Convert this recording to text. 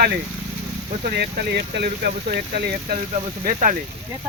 241, 41 રૂપિયા, 241, 41 રૂપિયા, 242.